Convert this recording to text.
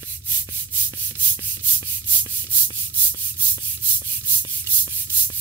(no speech)